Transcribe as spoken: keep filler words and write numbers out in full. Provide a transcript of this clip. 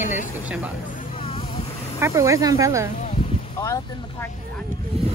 In the description box. Harper, where's the umbrella? Oh, I left it in the car.